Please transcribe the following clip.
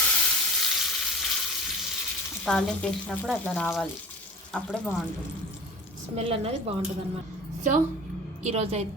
తాలింపు వేసినప్పుడు అట్లా రావాలి, అప్పుడే బాగుంటుంది, స్మెల్ అన్నది బాగుంటుంది అన్నమాట. సో ఈరోజు అయితే.